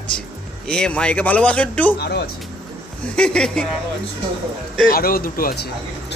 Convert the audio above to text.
এ মা, একে ভালোবাসো একটু। আরো আছে, আরো দুটো আছে।